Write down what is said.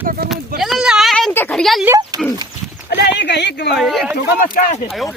એટલે આ એમ કે ઘડિયાળ લ્યો. અલ્યા, એક એક એક ધોકા મસ્કા છે.